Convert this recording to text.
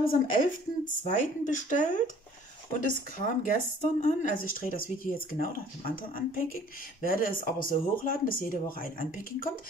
Ich habe es am 11.02. bestellt und es kam gestern an. Also ich drehe das Video jetzt genau nach dem anderen Unpacking, werde es aber so hochladen, dass jede Woche ein Unpacking kommt.